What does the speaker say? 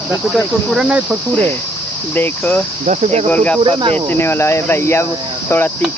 10 रुपया कुरकुरे नहीं, फुरफुरे। देखो 10 रुपया गोलगप्पा बेचने वाला है भैया, थोड़ा तीखा।